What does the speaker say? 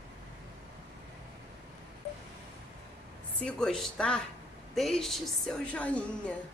Se gostar, deixe seu joinha.